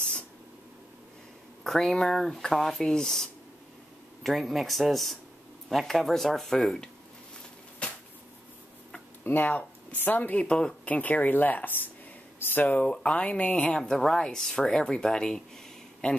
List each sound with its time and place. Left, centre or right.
1.6 s speech: centre
9.2 s speech: left
10.4 s speech: centre
12.8 s speech: centre